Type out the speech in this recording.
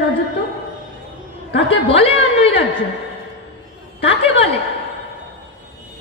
রাজত্ব কাকে বলে? আর নৈরাজ্য কাকে বলে?